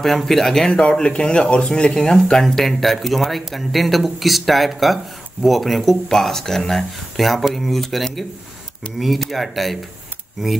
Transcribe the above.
पे हम फिर अगेन डॉट लिखेंगे और उसमें लिखेंगे हम कंटेंट टाइप की, जो हमारा एक कंटेंट है वो किस टाइप का, वो अपने को पास करना है। तो यहाँ पर हम यूज करेंगे मीडिया टाइप।